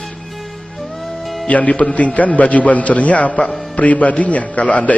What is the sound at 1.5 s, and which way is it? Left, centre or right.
A man's voice, left.